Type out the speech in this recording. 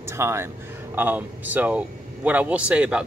Time. So what I will say about